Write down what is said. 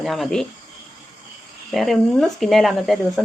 മതി. വേറെ ഒന്നും സ്കിന്നിൽ അന്നത്തെ ദിവസം.